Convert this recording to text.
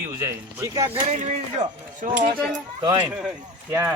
જાય. સિક્કા ગણીને વીણજો. 3, 4.